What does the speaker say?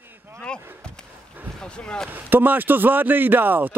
Tomáš to zvládne jít dál.